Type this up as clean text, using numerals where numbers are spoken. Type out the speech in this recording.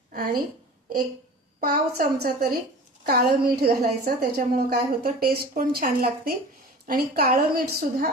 आणि एक पाव चमचा तरी काळं मीठ घालायचं. त्याच्यामुळं काय होतं, टेस्ट पण छान लागते आणि काळं मीठसुद्धा.